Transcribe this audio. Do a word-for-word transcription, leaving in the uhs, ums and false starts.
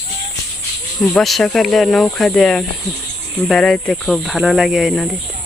বর্ষাকালে নৌকা দিয়ে বেড়াইতে খুব ভালো লাগে এই নদীতে।